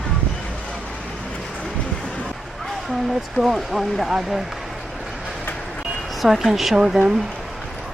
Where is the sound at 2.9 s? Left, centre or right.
Centre.